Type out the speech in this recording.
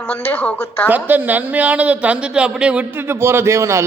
ಮುಂದೆ ಹೋಗುತ್ತಾ. கர்த்தர் நன்மையானதை தந்துட்டு அப்படியே விட்டுட்டு போகிற தேவன்.